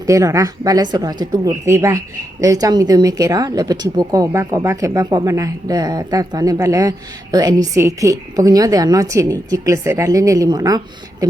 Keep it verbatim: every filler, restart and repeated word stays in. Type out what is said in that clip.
တဲလောရာဘာလဲဆိုတော့တူလို့သေးပါလေကြောင့်မီတို့မေကေတော့လေပတိပိုကောဘာကောဘာခဲဘာဖောမနာဒတတနေဘာလဲ N C K ပကညောတဲ့နော်ချီနီဒီကလစဒါလေးနေလီမနော်။